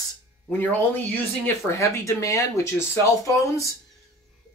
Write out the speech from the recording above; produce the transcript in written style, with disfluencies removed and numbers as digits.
When you're only using it for heavy demand, which is cell phones,